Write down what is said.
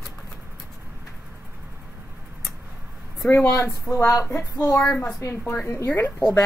Three Wands flew out, hit floor, must be important. You're going to pull back.